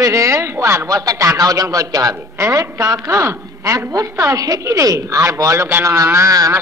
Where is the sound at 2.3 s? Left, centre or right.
Right.